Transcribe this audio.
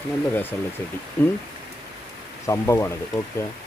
നല്ല രസമുള്ള ചെടി സംഭവമാണിത്. ഓക്കെ.